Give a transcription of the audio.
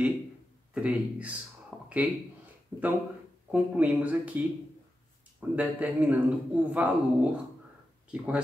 3, ok? Então, concluímos aqui determinando o valor que corresponde.